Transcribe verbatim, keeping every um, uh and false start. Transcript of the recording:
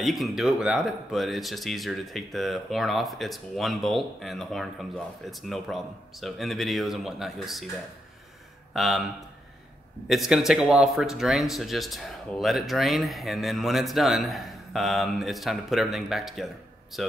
You can do it without it, but it's just easier to take the horn off. It's one bolt and the horn comes off. It's no problem. So in the videos and whatnot, you'll see that. Um, it's gonna take a while for it to drain, so just let it drain, and then when it's done, um, it's time to put everything back together. So.